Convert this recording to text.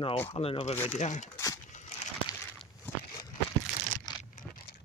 Know on another video.